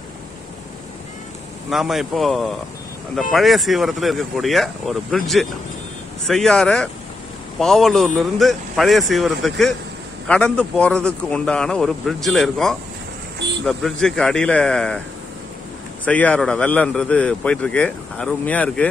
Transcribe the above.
நாம இப்போ அந்த பழைய சீவரத்தில் இருக்கக்கூடிய ஒரு பிரிட்ஜு, செய்யாற பாவலூர்ல இருந்து பழைய சீவரத்துக்கு கடந்து போறதுக்கு உண்டான ஒரு பிரிட்ஜில் இருக்கோம். இந்த பிரிட்ஜுக்கு அடியில செய்யாரோட வெள்ளம்ன்றது போயிட்டு இருக்கு. அருமையா இருக்கு.